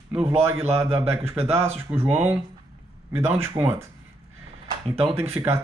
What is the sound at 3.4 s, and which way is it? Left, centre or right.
Speech, centre.